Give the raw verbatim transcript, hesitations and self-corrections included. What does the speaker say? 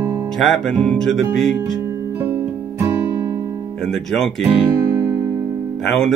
tapping to the beat, and the junkie pounding.